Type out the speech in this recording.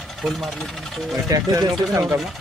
खोल मारली पण ते ट्रॅक्टर नको सांगता मग.